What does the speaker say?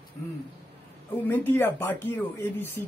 အခုမင်းတီးတာဘာကီတို့ ABC.